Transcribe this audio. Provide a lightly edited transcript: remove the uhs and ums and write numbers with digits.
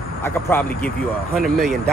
I could probably give you $100 million.